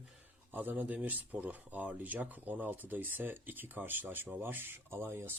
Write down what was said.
Adana Demirspor'u ağırlayacak. 16'da ise iki karşılaşma var. Alanya.